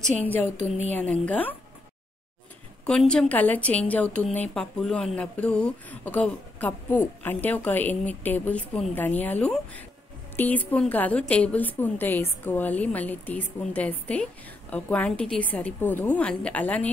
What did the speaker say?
Change అవుతుంది అనంగా కొంచెం కలర్ చేంజ్ అవుతున్నాయి పప్పులు అన్నప్పుడు ఒక కప్పు అంటే ఒక 8 టేబుల్ స్పూన్ ధనియాలు, టీ స్పూన్ కాదు టేబుల్ స్పూన్తో వేసుకోవాలి. మళ్ళీ టీ స్పూన్తో వేస్తే క్వాంటిటీ సరిపోదు. అలానే.